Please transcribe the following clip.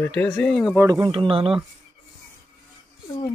పెట్టేసి ఇంక పడుకుంటున్నాను.